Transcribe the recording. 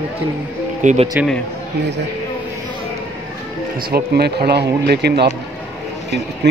बच्चे नहीं है। कोई बच्चे नहीं है? नहीं सर। इस वक्त मैं खड़ा हूँ, लेकिन आप इतनी।